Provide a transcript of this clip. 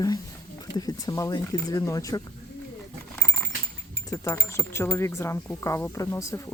Подивіться, маленький дзвіночок. Це так, щоб чоловік зранку каву приносив.